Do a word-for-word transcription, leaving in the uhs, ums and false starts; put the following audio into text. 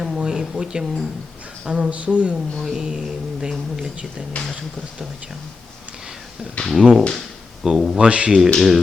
І потім анонсуємо і даємо для читання нашим користувачам. Ну, ваші е,